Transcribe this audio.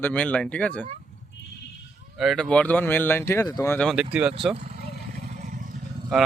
Main line, ঠিক আছে? আর এটা বর্ধমান মেন লাইন, ঠিক আছে? তোমরা যেমন দেখতেই পাচ্ছ। আর